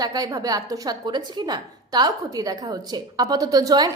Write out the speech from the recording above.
টাকা এভাবে আত্মসাৎ করেছে কিনা তাও খতিয়ে দেখা হচ্ছে। আপাতত জয়েন্ট।